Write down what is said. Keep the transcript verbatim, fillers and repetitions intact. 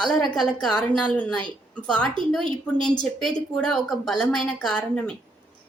చాలా రకాల కారణాలు ఉన్నాయి. వాటిల్లో ఇప్పుడు నేను చెప్పేది కూడా ఒక బలమైన కారణమే.